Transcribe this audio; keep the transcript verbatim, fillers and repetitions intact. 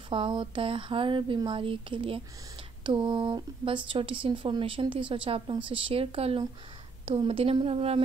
होता है हर बीमारी के लिए। तो बस छोटी सी इन्फॉर्मेशन थी, सोचा आप लोगों से शेयर कर लूँ। तो मदीना मुनव्वरा में।